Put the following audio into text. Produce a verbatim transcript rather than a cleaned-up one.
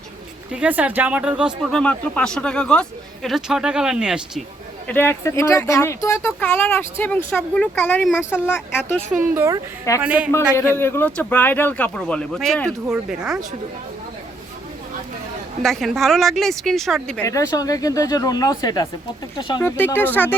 ঠিক আছে? আর জামাটার গজ পড়বে মাত্র পাঁচশো টাকা গজ। এটা ছটা কালার নিয়ে আসছি। এটা এক সেট এটা এত এত কালার আসছে এবং সবগুলো কালারই মাশাআল্লাহ এত সুন্দর। মানে এক সেট মাল। দেখেন। এগুলো হচ্ছে ব্রাইডাল কাপড় বলে, বুঝছেন? ভাই একটু ধরবে না শুধু দেখেন, ভালো লাগলে স্ক্রিনশট দিবেন। এটার সঙ্গে কিন্তু এই যে রন্নাও সেট আছে প্রত্যেকটার সঙ্গে কিন্তু আমরা প্রত্যেকটার সাথে।